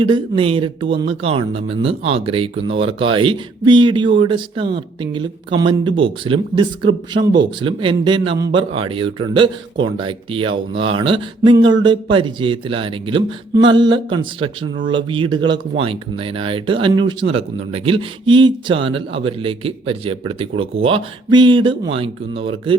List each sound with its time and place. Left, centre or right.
0.0 s speech: right